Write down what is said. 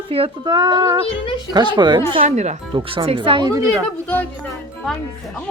Fiyatı da Onun yerine şu Kaç paraymış? 90 lira. 90 lira. Onun 87 lira. yerine bu daha güzel. Hangisi? Ama